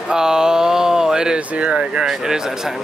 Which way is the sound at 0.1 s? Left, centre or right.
Centre.